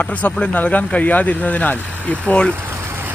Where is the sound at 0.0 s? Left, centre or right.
Left.